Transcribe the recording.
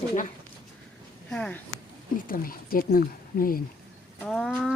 นะ ค่ะ นี่ตัวนี้71นี่เห็น อ๋อ